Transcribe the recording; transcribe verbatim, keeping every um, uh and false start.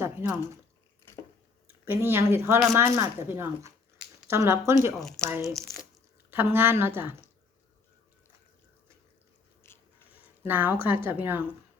จ้ะพี่น้อง เป็นอีหยังที่ทรมานมากจ้ะพี่น้อง สำหรับคนที่ออกไป ทำงานเนาะจ้ะ หนาวค่ะจ้ะพี่น้อง